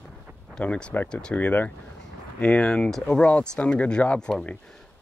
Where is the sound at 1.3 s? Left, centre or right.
Left.